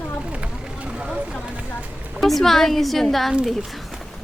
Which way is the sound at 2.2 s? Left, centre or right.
Centre.